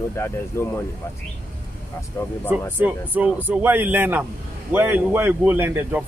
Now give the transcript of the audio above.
Know that there's no money, but I struggle by myself. So where you learn am? Where you go learn the job?